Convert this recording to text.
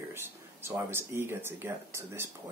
So I was eager to get to this point.